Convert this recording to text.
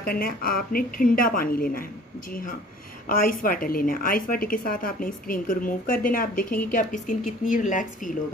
करना है, आपने ठंडा पानी लेना है। जी हाँ, आइस वाटर लेना है। आइस वाटर के साथ आपने इस क्रीम को रिमूव कर देना है। आप देखेंगे कि आपकी स्किन कितनी रिलैक्स फील होगा।